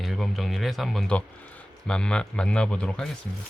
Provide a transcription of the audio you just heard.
앨범 정리를 해서 한 번 더 만나보도록 하겠습니다.